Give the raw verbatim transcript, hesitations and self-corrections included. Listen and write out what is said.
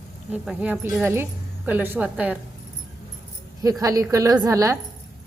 हे पहा, हे आपली झाली कलशवात तयार. हे खाली कलश झाला.